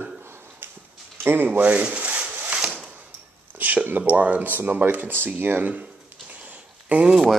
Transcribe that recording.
Anyway, shutting the blinds so nobody can see in. Anyway.